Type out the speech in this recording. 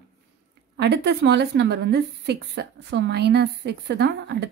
அடுத்த smallest number வந்து 6. So -6 தான் அடுத்த.